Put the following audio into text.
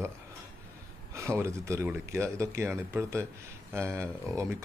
അവരെ തെറി വിളിക്കുക, ഇതൊക്കെയാണ് ഇപ്പോഴത്തെ.